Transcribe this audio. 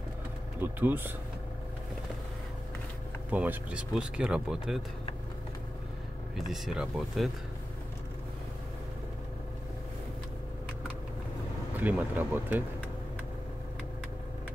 Bluetooth. Помощь при спуске работает. VDC работает. Климат работает.